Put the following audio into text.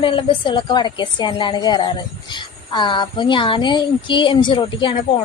ഇവിടെയുള്ള ബസ്സുകളൊക്കെ വടക്കേ സ്റ്റാൻഡിലാണ് കയറാറ്. അപ്പോൾ എനിക്ക് MG റോട്ടിലേക്കാണ് പോകണം.